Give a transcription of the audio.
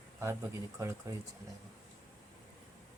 भात बघ किती खळखळीत झालाय बघ.